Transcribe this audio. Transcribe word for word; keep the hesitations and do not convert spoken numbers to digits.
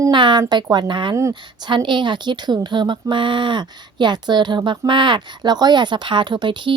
นานไปกว่านั้น ฉันเองอะคิดถึงเธอมากๆ อยากเจอเธอมากๆ แล้วก็อยากจะพาเธอไปเที่